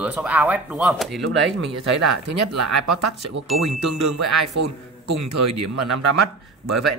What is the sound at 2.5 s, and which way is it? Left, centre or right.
Speech, right.